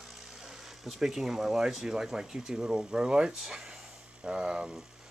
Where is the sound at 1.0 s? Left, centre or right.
Centre.